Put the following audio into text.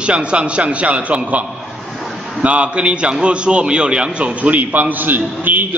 向上向下的状况。那跟你讲过说，我们有两种处理方式，第一个。